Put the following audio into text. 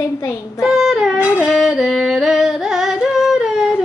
Same thing, but.